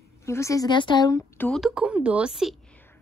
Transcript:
E vocês gastaram tudo com doce?